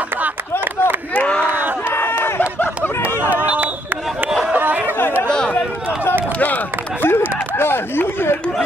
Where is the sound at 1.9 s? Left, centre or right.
Left.